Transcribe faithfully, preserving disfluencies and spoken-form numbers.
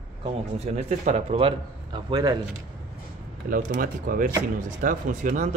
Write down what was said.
Cómo funciona. Este es para probar afuera el, el automático, a ver si nos está funcionando.